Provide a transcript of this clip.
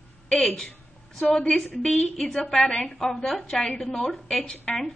Age. So this D is a parent of the child node H and